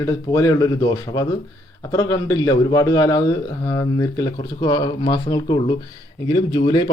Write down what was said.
പോലെയുള്ളൊരു ദോഷം. അപ്പോൾ അത് അത്ര കണ്ടില്ല, ഒരുപാട് കാലം അത് നിൽക്കില്ല, കുറച്ച് മാസങ്ങൾക്കേ ഉള്ളൂ. എങ്കിലും ജൂലൈ.